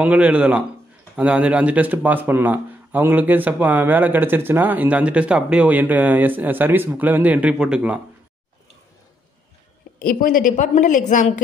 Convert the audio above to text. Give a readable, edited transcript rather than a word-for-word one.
அவங்களும் எழுதலாம். அந்த அஞ்சு டெஸ்ட்டு பாஸ் பண்ணலாம். அவங்களுக்கு வேலை கிடச்சிருச்சுன்னா இந்த 5 டெஸ்ட்டு அப்படியே சர்வீஸ் புக்கில் வந்து என்ட்ரி போட்டுக்கலாம். இப்போ இந்த டிபார்ட்மெண்டல் எக்ஸாமுக்கு.